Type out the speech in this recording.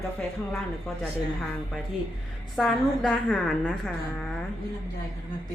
กาแฟข้างล่างเดี๋ยวก็จะเดินทางไปที่ศาลมุกดาหารนะคะ อุ้ยลำไยค่ะทำไม